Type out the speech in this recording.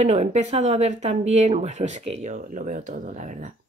Bueno, he empezado a ver también, bueno, es que yo lo veo todo, la verdad.